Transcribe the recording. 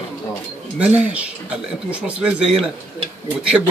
بلاش. قال انتوا مش مصريين زينا وبتحبوا.